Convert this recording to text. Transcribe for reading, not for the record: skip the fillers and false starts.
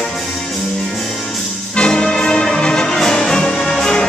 (no speech)